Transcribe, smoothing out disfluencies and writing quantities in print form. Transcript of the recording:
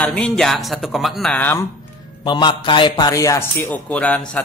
Ninja 1,6 memakai variasi ukuran.